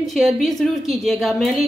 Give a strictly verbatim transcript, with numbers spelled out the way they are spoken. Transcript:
Share भी ज़रूर कीजिएगा। मैं।